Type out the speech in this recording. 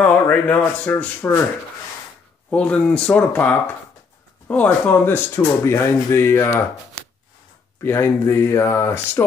Out right now it serves for holding soda pop. Oh, I found this tool behind the stove.